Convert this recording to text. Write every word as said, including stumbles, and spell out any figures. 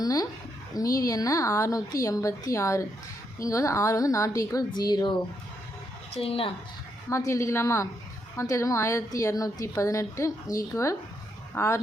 மீதி என்ன? அறுநூற்றி எண்பத்தி ஆறு. இங்கே வந்து ஆறு வந்து not equal zero. சரிங்களா? மாற்றி எழுதிக்கலாமா? மாற்றி எழுதும்போது ஆயிரத்தி இரநூத்தி பதினெட்டு ஈக்குவல் ஆறு.